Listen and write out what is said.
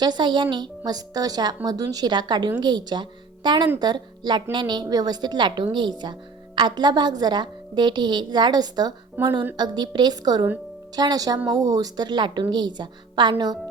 च्या साह्याने मस्त अशा मधून शिरा काढून घ्यायच्या. त्यानंतर लाटण्याने व्यवस्थित लाटून घ्यायचा. आतला भाग जरा देठ हे जाड असतं म्हणून अगदी प्रेस करून छान अशा मऊ होऊस्तर लाटून घ्यायचा. पानं.